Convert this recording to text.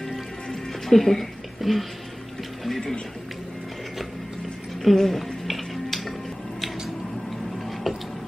Nandito na siya.